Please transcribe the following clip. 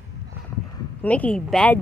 Mickey bad.